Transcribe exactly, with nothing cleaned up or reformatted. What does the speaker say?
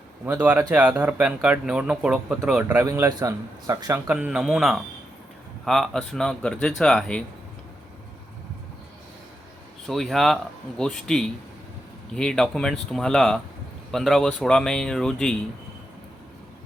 उमेदवाराचे आधार, pan card, निवडणूक ओळखपत्र, driving licence, साक्षांकन नमुना हा असणं गरजेचं आहे. सो ह्या गोष्टी, हे डॉक्युमेंट्स तुम्हाला पंधरा व सोळा मे रोजी.